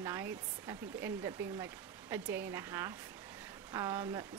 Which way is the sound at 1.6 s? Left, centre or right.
Centre.